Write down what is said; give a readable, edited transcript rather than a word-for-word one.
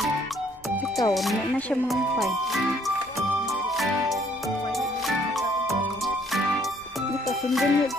Ikaw, ano na siya mga pay. Dito, sundon niyo.